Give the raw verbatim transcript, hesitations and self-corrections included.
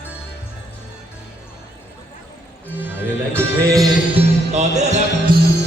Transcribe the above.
อ่าเดี๋ยวเหลืออีกเพลงต่อเนื่องครับ